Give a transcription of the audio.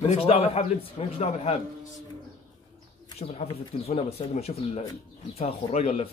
مالكش دعوه بالحبل، امسك، مالكش دعوه بالحبل. شوف الحفر في التليفون يا بس ما نشوف فيها خراج ولا.